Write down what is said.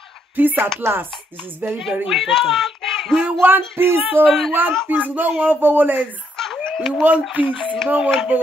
Peace at last. This is very, very important. We want peace, oh, we want peace. We don't want violence. We want peace. We don't want violence.